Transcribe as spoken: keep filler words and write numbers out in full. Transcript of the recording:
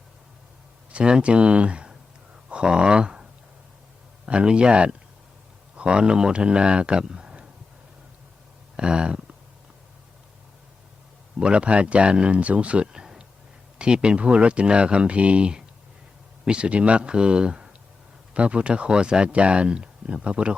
ฉะนั้นจึง ขอ อนุญาต ขออนุโมทนากับ บุรพาจารย์สูงสุด ที่เป็นผู้รจนาคัมภีร์ วิสุทธิมรรคคือ พระพุทธโฆษาจารย์พระพุทธ